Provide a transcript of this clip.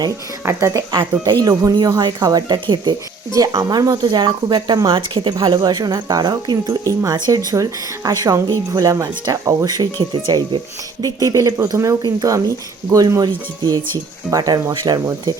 আর তাতে এতটাই লোভনীয় হয় খাবারটা খেতে যে আমার মতো যারা খুব একটা মাছ খেতে ভালোবাসো না, তারাও কিন্তু এই মাছের ঝোল আর সঙ্গেই ভোলা মাছটা অবশ্যই খেতে চাইবে। দেখতেই পেলে প্রথমেও কিন্তু আমি গোলমরিচ দিয়েছি বাটার মশলার মধ্যে।